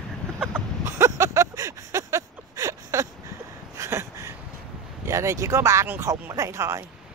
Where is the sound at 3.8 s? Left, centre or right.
Right.